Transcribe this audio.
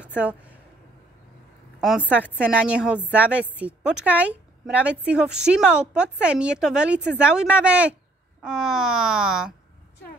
Chcel. On sa chce na neho zavesiť. Počkaj, mravec si ho všimol. Poď sem, je to velice zaujímavé. Á.